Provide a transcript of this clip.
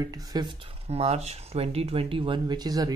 5th March 2021, which is a